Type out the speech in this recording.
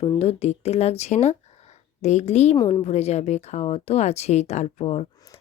সুন্দর দেখতে লাগছে না? দেখলেই মন ভরে যাবে, খাওয়া তো আছেই তারপর।